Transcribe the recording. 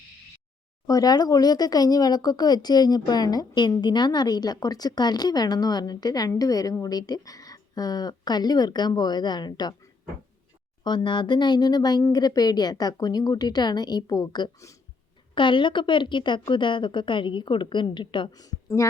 ഒരാൾ കുളിയൊക്കെ കഴിഞ്ഞ് വിളക്കൊക്കെ വെച്ച് കഴിഞ്ഞപ്പോഴാണ് എന്തിനാന്നറിയില്ല കുറച്ച് കല്ല് വേണമെന്ന് പറഞ്ഞിട്ട് രണ്ടുപേരും കൂടിയിട്ട് കല്ല് പെറുക്കാൻ പോയതാണ് കേട്ടോ. ഒന്നാമത് നൈനുവിന് ഭയങ്കര പേടിയാണ്, തക്കുനെയും കൂട്ടിയിട്ടാണ് ഈ പോക്ക്. കല്ലൊക്കെ പെറുക്കി തക്കുതാ അതൊക്കെ കഴുകി കൊടുക്കുന്നുണ്ട് കേട്ടോ. ഞാൻ.